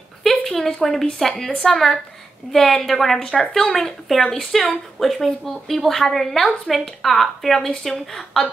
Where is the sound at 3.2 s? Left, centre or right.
Left.